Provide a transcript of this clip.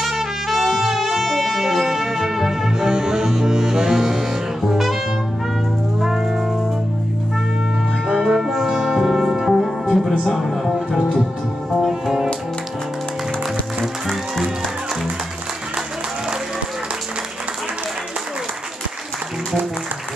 Più bresaola per tutti.